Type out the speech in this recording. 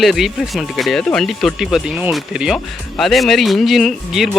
Replacement கிடையாது. வண்டி தொட்டி பார்த்தீங்கன்னா உங்களுக்கு தெரியும். அதே மாதிரி இன்ஜின், கீர்.